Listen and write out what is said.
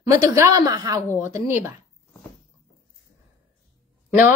မတဂၤဘၣ်မၤဟးဂီၤတန့ၢ်ဘၣ်.